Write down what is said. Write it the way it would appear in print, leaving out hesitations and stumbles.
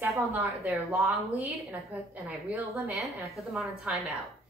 Step on their long lead and I reel them in and I put them on a timeout.